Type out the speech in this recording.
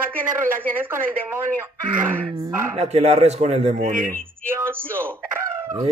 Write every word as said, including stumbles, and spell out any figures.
Tiene relaciones con el demonio. Mm. La que la res con el demonio. Delicioso.